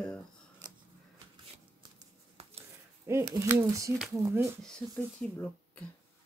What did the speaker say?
Et j'ai aussi trouvé ce petit bloc.